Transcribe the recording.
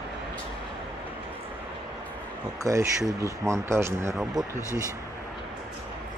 Пока еще идут монтажные работы здесь.